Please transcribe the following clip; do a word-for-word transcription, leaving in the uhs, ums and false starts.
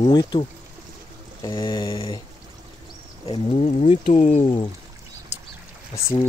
Muito, é, é muito, assim,